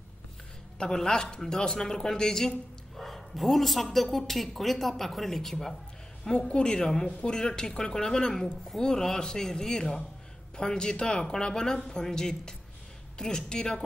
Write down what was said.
ତାପରେ last 10 number କ'ଣ ଦେଇଛି? ଭୁଲ ଶବ୍ଦକୁ ଠିକ୍ କରି ତା ପାଖରେ ଲେଖିବା। ମୁକୁରିର, ମୁକୁରିର ଠିକ୍ କଲେ କ'ଣ ହେବ ନା ମୁକୁ ର ସେ ରି ର। ଫଞ୍ଜିତ କ'ଣ ହେବ ନା ଫଞ୍ଜିତ। ତୃଷ୍ଟିର।